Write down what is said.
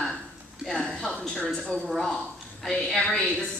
health insurance overall. This is